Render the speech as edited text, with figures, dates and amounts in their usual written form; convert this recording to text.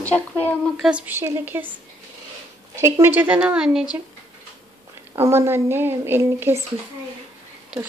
Bıçak veya makas bir şeyle kes. Çekmeceden al anneciğim. Aman annem, elini kesme. Dur.